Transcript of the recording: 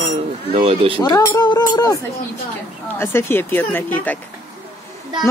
Давай, доченька. Ура, ура, ура, ура! А София пьет напиток.